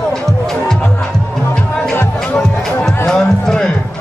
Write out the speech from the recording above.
Line 3.